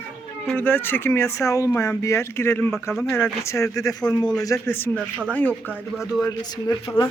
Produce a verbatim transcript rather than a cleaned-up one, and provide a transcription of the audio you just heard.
Burada çekim yasağı olmayan bir yer. Girelim bakalım. Herhalde içeride deforme olacak resimler falan yok galiba. Duvar resimleri falan.